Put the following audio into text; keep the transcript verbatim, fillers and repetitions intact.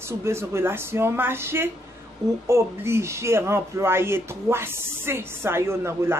Si w bezwen relasyon mache, ou oblije anplwaye twa C sa yo nan relasyon.